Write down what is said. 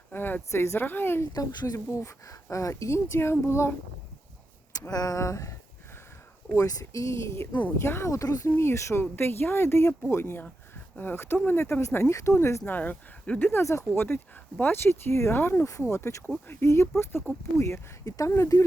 Це Ізраїль там щось був, Індія була. Ось, і ну, я от розумію, що де я і де Японія. Хто мене там знає? Ніхто не знає. Людина заходить, бачить гарну фоточку і її просто купує. І там не дивляться.